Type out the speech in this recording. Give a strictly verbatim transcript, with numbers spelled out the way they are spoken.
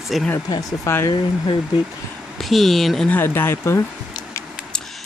And her pacifier and her big pen and her diaper.